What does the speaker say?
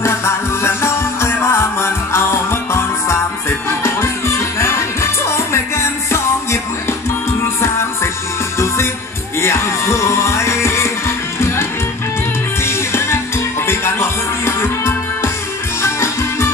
ตันและน้องเอ้ยมามันเอามาตอน30 โอ้ย40แล้ว ช่องแม่แก้มสองหยิบ30ดูสิยังสวย 40ใช่ไหม มีการบอก40